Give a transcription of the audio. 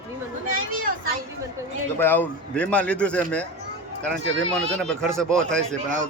તો ભાઈ, આવું વિમાન લીધું છે મેં, કારણ કે વિમાન છે ને ભાઈ, ખર્ચો બહુ થાય છે, પણ આવું.